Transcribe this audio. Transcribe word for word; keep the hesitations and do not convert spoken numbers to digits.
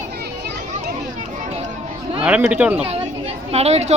Madam, ఇటు చూడండి. Madam, ఇటు.